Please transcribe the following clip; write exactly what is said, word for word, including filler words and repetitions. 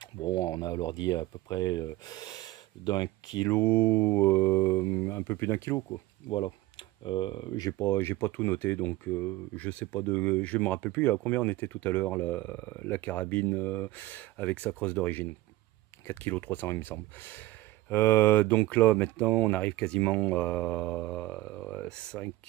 Bon, on a alourdi à peu près euh, d'un kilo, euh, un peu plus d'un kilo, quoi. Voilà. Euh, j'ai pas, j'ai pas tout noté, donc euh, je sais pas de, je me rappelle plus à combien on était tout à l'heure la, la carabine euh, avec sa crosse d'origine. quatre kilos trois cents il me semble. Euh, donc là maintenant on arrive quasiment à cinq.